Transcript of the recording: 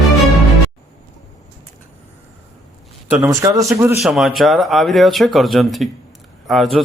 તો નમસ્કાર દર્શક મિત્રો, સમાચાર આવી રહ્યા છે કરજણથી. આજરોજ.